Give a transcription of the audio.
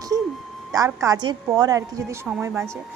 তার কাজের পর আর কি যদি সময় বাঁচে।